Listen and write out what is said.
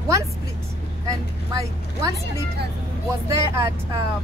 One split, and my one split was there at.